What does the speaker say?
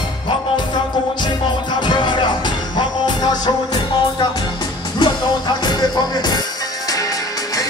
Amount of Gucci, amount of Prada, amount of Shorty, amount of run out of give it for me.